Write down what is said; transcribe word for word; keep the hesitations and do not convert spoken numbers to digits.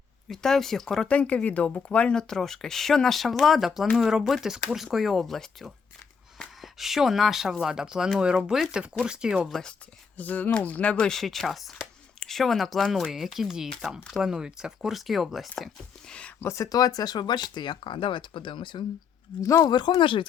Вітаю всіх! Коротеньке відео, буквально трошки. Що наша влада планує робити з Курською областю? Що наша влада планує робити в Курській області з, ну, в найближчий час? Що вона планує? Які дії там плануються в Курській області? Бо ситуація ж, ви бачите, яка? Давайте подивимося. Знову Верховна Жриця.